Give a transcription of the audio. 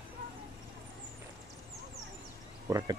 Pura.